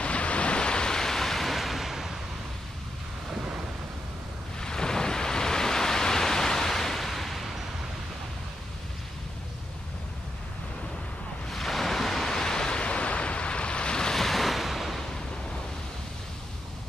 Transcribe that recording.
(no speech)